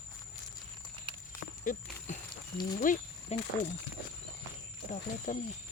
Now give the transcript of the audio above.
อึ๊บ อุ้ยเป็นกลุ่ม ดอกเล็กก็มี